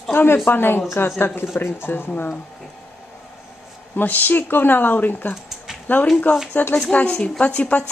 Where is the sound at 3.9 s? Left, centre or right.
Left.